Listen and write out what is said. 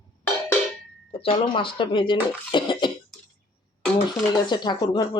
তো চলো মাছটা ভেজে নিই। মৌসুমি গেছে ঠাকুর ঘর।